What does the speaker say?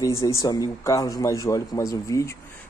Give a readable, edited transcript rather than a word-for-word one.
Vez aí seu amigo Carlos Magioli com mais um vídeo.